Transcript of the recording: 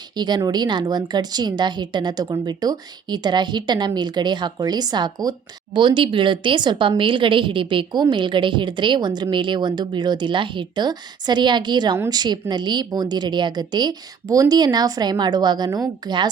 ಈಗ ನೋಡಿ, ನಾನು ಒಂದು ಕಡ್ಚಿಯಿಂದ ಹಿಟ್ಟನ್ನು ತೊಗೊಂಡ್ಬಿಟ್ಟು ಈ ಥರ ಹಿಟ್ಟನ್ನು ಮೇಲ್ಗಡೆ ಹಾಕ್ಕೊಳ್ಳಿ ಸಾಕು. ಬೂಂದಿ ಬೀಳುತ್ತೆ, ಸ್ವಲ್ಪ ಮೇಲ್ಗಡೆ ಹಿಡಿಬೇಕು. ಮೇಲ್ಗಡೆ ಹಿಡಿದ್ರೆ ಒಂದ್ರ ಮೇಲೆ ಒಂದು ಬೀಳೋದಿಲ್ಲ ಹಿಟ್ಟು. ಸರಿಯಾಗಿ ರೌಂಡ್ ಶೇಪ್ನಲ್ಲಿ ಬೂಂದಿ ರೆಡಿ ಆಗುತ್ತೆ. ಬೂಂದಿಯನ್ನು ಫ್ರೈ ಮಾಡುವಾಗನೂ ಗ್ಯಾಸ್.